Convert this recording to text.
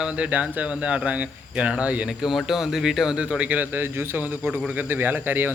வந்து டான்ஸை வந்து ஆடுறாங்க. என்னடா எனக்கு மட்டும் வந்து வீட்டை வந்து துடைக்கிறது, ஜூஸை வந்து போட்டு கொடுக்கறது, வேலைக்காரியை.